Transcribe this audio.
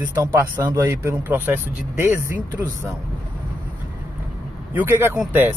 Estão passando aí por um processo de desintrusão. E o que que acontece?